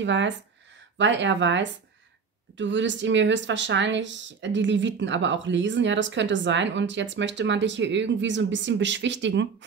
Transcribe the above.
Weiß, weil er weiß, du würdest ihm hier höchstwahrscheinlich die Leviten aber auch lesen. Ja, das könnte sein. Und jetzt möchte man dich hier irgendwie so ein bisschen beschwichtigen.